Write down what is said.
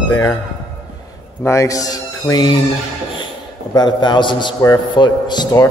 There. Nice, clean, about 1,000 square foot store.